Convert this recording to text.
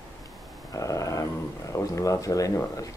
I wasn't allowed to tell anyone I was